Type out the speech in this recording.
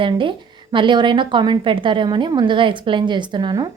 అండి. మళ్ళీ ఎవరైనా కామెంట్ పెడతారేమోని ముందుగా ఎక్స్ప్లెయిన్ చేస్తున్నాను.